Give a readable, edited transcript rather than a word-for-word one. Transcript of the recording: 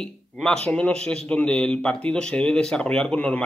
Más o menos es donde el partido se debe desarrollar con normalidad.